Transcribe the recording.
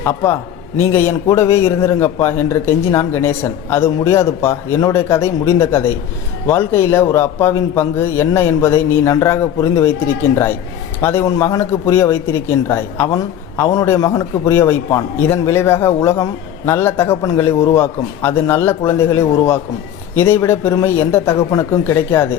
அப்பா, நீங்கள் என் கூடவே இருந்திருங்கப்பா என்று கெஞ்சினான் கணேசன். அது முடியாதுப்பா, என்னுடைய கதை முடிந்த கதை. வாழ்க்கையில் ஒரு அப்பாவின் பங்கு என்ன என்பதை நீ நன்றாக புரிந்து வைத்திருக்கின்றாய். அதை உன் மகனுக்கு புரிய வைத்திருக்கின்றாய். அவன் அவனுடைய மகனுக்கு புரிய வைப்பான். இதன் விளைவாக உலகம் நல்ல தகப்பன்களை உருவாக்கும். அது நல்ல குழந்தைகளை உருவாக்கும். இதைவிட பெருமை எந்த தகப்பனுக்கும் கிடைக்காது.